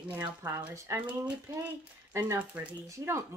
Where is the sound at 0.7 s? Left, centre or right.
Right.